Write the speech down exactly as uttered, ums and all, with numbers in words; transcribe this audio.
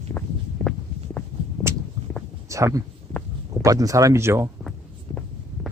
참 복받은 사람이죠.